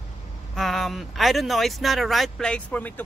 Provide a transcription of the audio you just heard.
I don't know, it's not a right place for me to